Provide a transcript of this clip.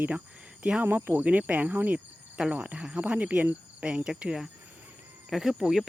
เนาะที่เฮาเอามาปลูกอยู่ในแปลงเฮานี่ตลอดค่ะเฮาบ่ทันได้เปลี่ยนแปลงจักเทื่อ ก็คือปลูกอยู่